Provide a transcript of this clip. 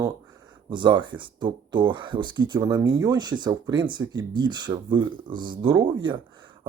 В захист. Тобто, оскільки вона міньйонщиця, в принципі, більше в здоров'я.